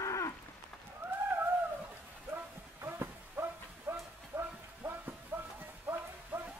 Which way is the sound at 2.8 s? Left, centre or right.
Right.